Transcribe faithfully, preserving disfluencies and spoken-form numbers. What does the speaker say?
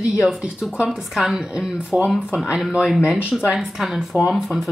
Die hier auf dich zukommt. Es kann in Form von einem neuen Menschen sein, es kann in Form von